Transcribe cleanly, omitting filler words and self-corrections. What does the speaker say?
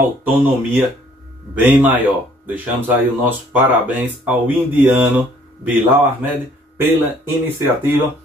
Autonomia bem maior. Deixamos aí o nosso parabéns ao indiano Bilal Ahmed pela iniciativa.